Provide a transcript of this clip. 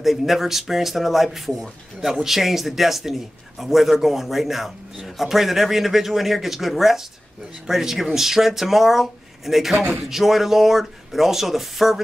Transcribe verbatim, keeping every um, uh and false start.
They've never experienced in their life before, that will change the destiny of where they're going right now. I pray that every individual in here gets good rest. I pray that you give them strength tomorrow and they come with the joy of the Lord, but also the fervent.